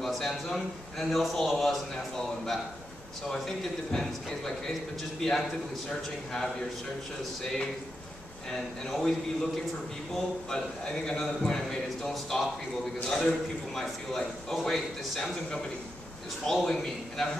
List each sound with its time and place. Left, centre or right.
0.0 s a man's voice: centre
8.5 s a man's voice: centre
10.5 s a man's voice: centre